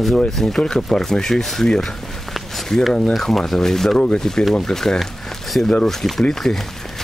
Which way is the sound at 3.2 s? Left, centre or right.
Centre.